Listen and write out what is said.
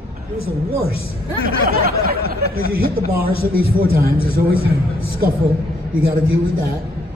It was the worst. Because you hit the bars at least 4 times. There's always a scuffle. You got to deal with that.